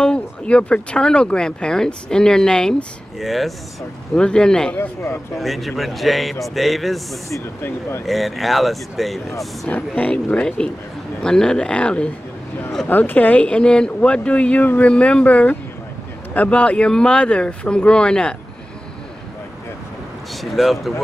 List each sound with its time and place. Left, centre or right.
0.0 s speech: centre
4.1 s speech: centre
4.7 s speech: left
5.4 s speech: centre
9.7 s speech: left
12.8 s speech: left
14.6 s speech: left
14.9 s speech: centre
20.3 s speech: centre